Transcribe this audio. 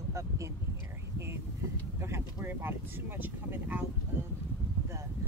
Up in there, and don't have to worry about it too much coming out of the